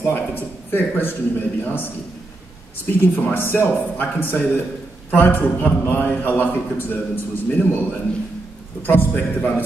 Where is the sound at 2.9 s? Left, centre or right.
Left.